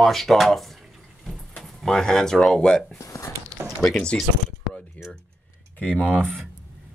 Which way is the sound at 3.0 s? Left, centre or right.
Left.